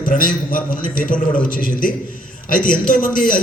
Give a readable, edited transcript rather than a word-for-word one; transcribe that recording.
ప్రణయ్ కుమార్ మొన్ననే పేపర్లో కూడా వచ్చేసింది. అయితే ఎంతోమంది.